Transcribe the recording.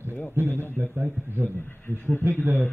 Deux gagnants Black Type jaune. Les chevaux.